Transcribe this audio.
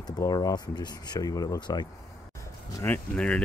The blower off and just show you what it looks like. All right, and there it